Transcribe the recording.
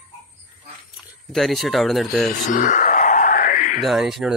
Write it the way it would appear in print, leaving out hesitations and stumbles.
ഇത് അനീഷേട്ടാ അവിടെ നിന്ന് എടുത്ത ഷീ. ഇത് അനീഷിനോട്.